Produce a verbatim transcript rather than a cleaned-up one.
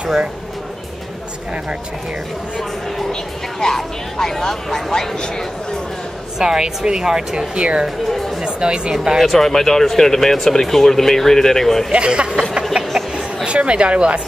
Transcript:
Sure. It's kind of hard to hear. Pete the Cat. I love my white shoes. Sorry, it's really hard to hear in this noisy environment. That's all right. My daughter's going to demand somebody cooler than me. Read it anyway. So. I'm sure my daughter will ask.